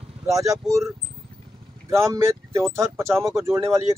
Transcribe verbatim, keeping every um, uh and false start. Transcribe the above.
राजापुर ग्राम में त्योथर पचामा को जोड़ने वाली एक।